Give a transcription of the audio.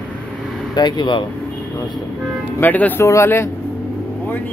Thank you बाबा, नमस्ते। Medical store वाले? कोई नहीं।